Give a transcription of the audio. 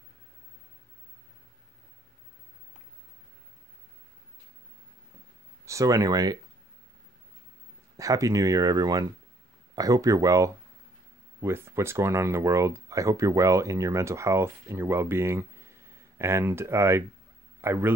So anyway, Happy New Year, everyone. I hope you're well with what's going on in the world. I hope you're well in your mental health, in your well-being. And I really